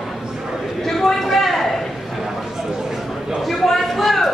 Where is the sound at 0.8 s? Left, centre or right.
Centre.